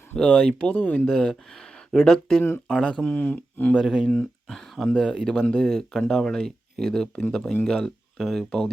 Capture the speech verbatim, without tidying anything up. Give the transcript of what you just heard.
இப்போது இந்த இடத்தின் அழகும் வருகையின் அந்த இது வந்து கண்டாவளை இது இந்த இங்கால் பகுதி.